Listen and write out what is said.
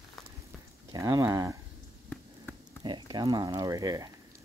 Come on. Yeah, come on over here.